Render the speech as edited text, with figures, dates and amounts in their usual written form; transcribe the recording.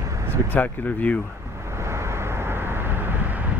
Spectacular view.